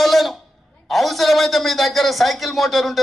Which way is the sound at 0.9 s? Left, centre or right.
Centre.